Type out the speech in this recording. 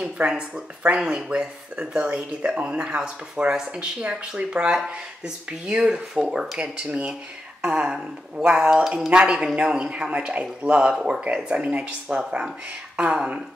Friendly with the lady that owned the house before us, and she actually brought this beautiful orchid to me while, and not even knowing how much I love orchids. I mean, I just love them.